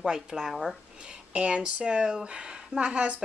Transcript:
White flour. And so my husband